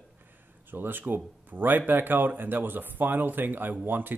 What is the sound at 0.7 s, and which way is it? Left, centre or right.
Speech, right.